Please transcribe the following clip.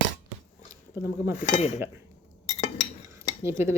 അപ്പോൾ നമുക്ക് മത്തിക്കറി എടുക്കാം. ഇനിയിപ്പോൾ ഇത്.